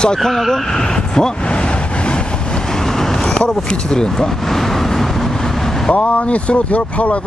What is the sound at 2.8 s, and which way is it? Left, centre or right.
Vehicle, centre.